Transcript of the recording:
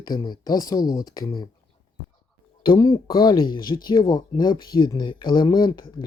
Та солодкими. Тому калій життєво необхідний елемент.